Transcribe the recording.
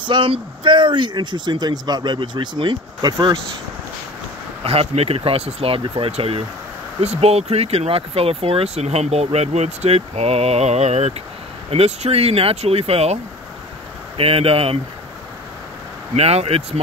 Some very interesting things about redwoods recently. But first, I have to make it across this log before I tell you. This is Bull Creek in Rockefeller Forest in Humboldt Redwood State Park. And this tree naturally fell. And now it's